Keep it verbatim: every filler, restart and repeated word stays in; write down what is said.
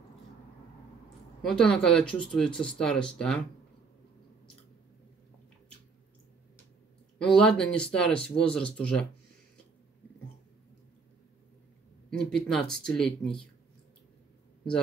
Вот она, когда чувствуется старость, а? Ну ладно, не старость, возраст уже. Не пятнадцатилетний.